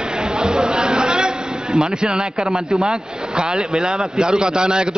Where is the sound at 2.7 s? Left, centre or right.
Centre.